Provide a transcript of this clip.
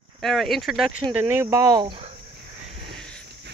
All right, introduction to new ball.